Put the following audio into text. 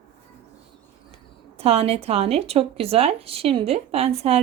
Tane tane çok güzel. Şimdi ben